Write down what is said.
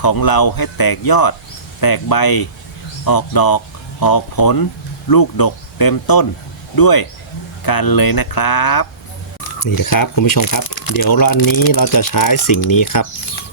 ของเราให้แตกยอด แตกใบ ออกดอก ออกผล ลูกดกเต็มต้นด้วย กันเลยนะครับ นี่นะครับคุณผู้ชมครับ เดี๋ยววันนี้เราจะใช้สิ่งนี้ครับ